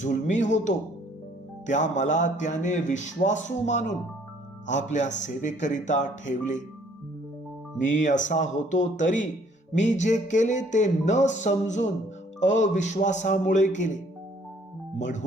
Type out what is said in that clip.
जुलमी होतो, त्या मला त्याने विश्वासू मानून आपल्या सेवेकरिता ठेवले. मी असा होतो तरी मी जे केले ते न समजून अविश्वासामुळे केले. म्हणून.